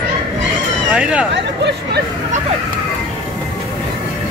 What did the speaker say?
Ayra. Ayra, koş koş.